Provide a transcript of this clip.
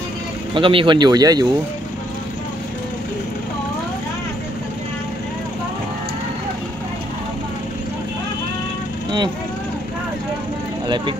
มันก็มีคนอยู่เยอะอยู่ อะไรปิ๊ก